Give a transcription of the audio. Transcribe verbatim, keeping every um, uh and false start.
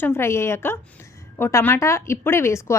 Fry అయ్యాక ఓ టమాటా ఇప్పుడే వేసుకోవాలి.